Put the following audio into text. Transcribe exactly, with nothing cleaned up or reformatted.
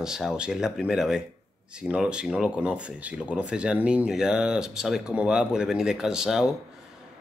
Descansado, si es la primera vez, si no, si no lo conoces, si lo conoces ya el niño, ya sabes cómo va, puede venir descansado.